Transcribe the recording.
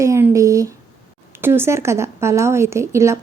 చేయండి. చూశారు కదా, పలావ్ అయితే ఇలా.